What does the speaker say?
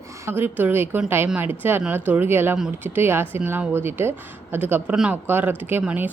மக்ரிப் தொழுகைக்கும் டைம் ஆகிடுச்சு. அதனால் தொழுகையெல்லாம் முடிச்சுட்டு யாசின்லாம் ஓதிட்டு அதுக்கப்புறம் நான் உட்கார்றதுக்கே மணி.